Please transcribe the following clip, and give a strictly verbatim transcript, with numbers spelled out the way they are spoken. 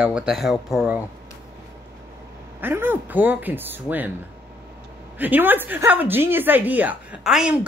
What the hell, Poro? I don't know if Poro can swim. You know what? I have a genius idea. I am